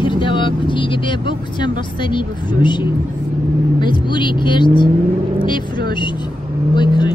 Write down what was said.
کردەوە، کوتی دەبێ بەو کچەم بەستەنی بفرۆشی. مەجبوری کرد، پێی فرۆشت، بۆی کڕی.